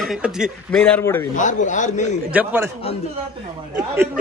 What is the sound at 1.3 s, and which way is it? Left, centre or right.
Speech, left.